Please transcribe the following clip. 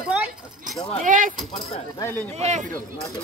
Давай. Дай Лене пас вперед.